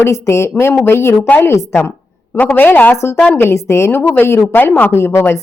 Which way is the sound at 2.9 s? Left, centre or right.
Left.